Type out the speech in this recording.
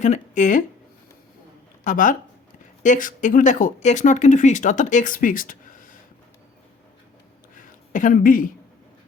এখানে এ, আবার এক্স, এগুলো দেখো, এক্স not কিন্তু ফিক্সড, অর্থাৎ এক্স ফিক্সড। এখানে বি।